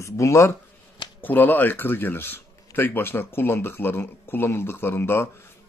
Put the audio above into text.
Bunlar kurala aykırı gelir. Tek başına kullanıldıklarında.